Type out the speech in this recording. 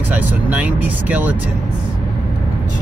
Size, so 90 skeletons.